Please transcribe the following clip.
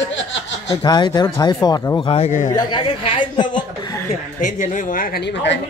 ไปขายแต่รถไถฟอร์ดนะผมขายแก อยากขายก็ขาย เห็นเสียนุ้ยบอกว่าคันนี้มาขาย